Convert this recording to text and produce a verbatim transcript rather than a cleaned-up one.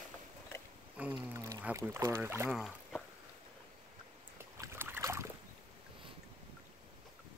うん、早く来られるな。